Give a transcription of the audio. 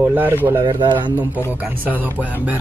Largo, la verdad, ando un poco cansado, pueden ver.